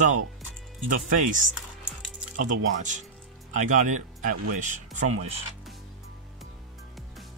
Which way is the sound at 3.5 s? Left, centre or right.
Right.